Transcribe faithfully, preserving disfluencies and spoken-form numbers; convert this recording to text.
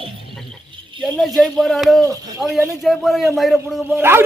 என்ன செய்ய போறானோ அவன், என்ன செய்ய போறான்? என் மயிரை புடுங்க போறான்.